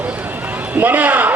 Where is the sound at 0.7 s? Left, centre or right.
Right.